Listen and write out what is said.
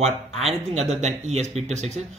Anything other than ESP266.